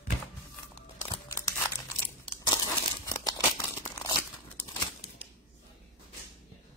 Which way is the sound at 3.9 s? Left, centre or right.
Centre.